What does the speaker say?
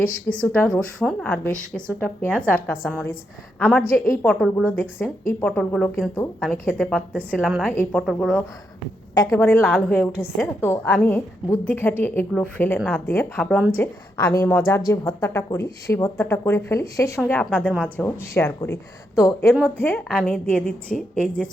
বেশ কিছুটা রসুন আর বেশ কিছুটা পেঁয়াজ আর কাঁচামরিচ। আমার যে এই পটলগুলো দেখছেন, এই পটলগুলো কিন্তু আমি খেতে পারতেছিলাম না, এই পটলগুলো একেবারে লাল হয়ে উঠেছে। তো আমি বুদ্ধি খাটিয়ে এগুলো ফেলে না দিয়ে ভাবলাম যে আমি মজার যে ভর্তাটা করি সেই ভর্তাটা করে ফেলি, সেই সঙ্গে আপনাদের মাঝেও শেয়ার করি। তো এর মধ্যে আমি দিয়ে দিচ্ছি এই যে।